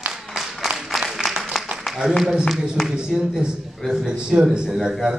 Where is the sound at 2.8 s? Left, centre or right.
Centre.